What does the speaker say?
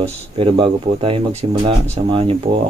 Pero bago po tayo magsimula, samahan niyo po.